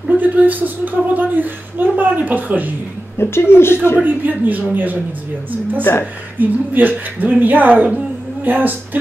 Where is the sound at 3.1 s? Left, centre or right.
Left.